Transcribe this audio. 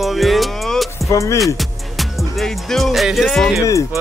For me. They do. Hey, for me.